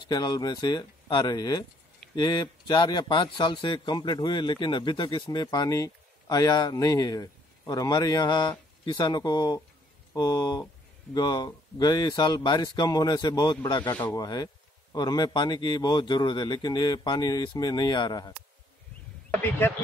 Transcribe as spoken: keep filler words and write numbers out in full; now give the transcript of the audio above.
Canal में से आ रही है। ये चार या पाँच साल से कंप्लीट हुई है, लेकिन अभी तक इसमें पानी आया नहीं है। और हमारे यहाँ किसानों को ओ, गए साल बारिश कम होने से बहुत बड़ा घाटा हुआ है और हमें पानी की बहुत ज़रूरत है, लेकिन ये पानी इसमें नहीं आ रहा है। अभी खेत।